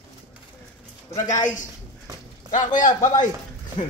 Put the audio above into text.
Tara guys! Kuya, bye-bye!